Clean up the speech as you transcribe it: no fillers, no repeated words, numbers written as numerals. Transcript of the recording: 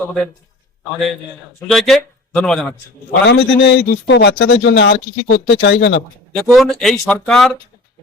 আমাদের সুজয়কে ধন্যবাদ জানাচ্ছি। আগামী দিনে এই দুস্থ বাচ্চাদের জন্য আর কি কি করতে চাইবেন আপনি? দেখুন, এই সরকার